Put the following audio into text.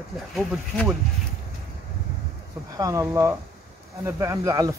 مثل حبوب الفول. سبحان الله، أنا بعمله على.